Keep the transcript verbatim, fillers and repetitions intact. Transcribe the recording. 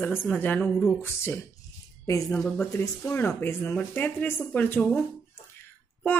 સરસ મજાનું વૃક્ષ છે. પેજ નંબર બત્રીસ પૂર્ણ. પેજ નંબર તેત્રીસ ઉપર જુઓ.